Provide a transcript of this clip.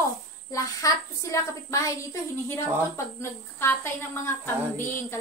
Lahat po sila kapitbahay dito, hinihiram to pag nagkakatay ng mga kambing.